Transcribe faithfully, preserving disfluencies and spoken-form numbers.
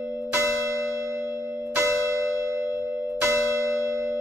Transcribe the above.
(no speech)